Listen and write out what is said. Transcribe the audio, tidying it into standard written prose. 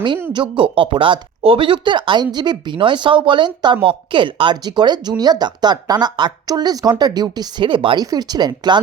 জামিনযোগ্য অপরাধ। অভিযুক্তের আইনজীবী বিনয় সাউ বলেন, তার মক্কেল আরজি করে জুনিয়র ডাক্তার টানা 48 ঘন্টা ডিউটি সেরে বাড়ি ফিরছিলেন। ক্লান্ত।